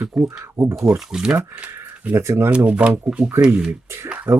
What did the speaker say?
Таку обгортку для Національного банку України.